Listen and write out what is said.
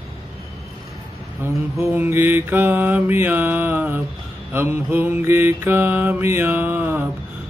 हम होंगे कामयाब, हम होंगे कामयाब.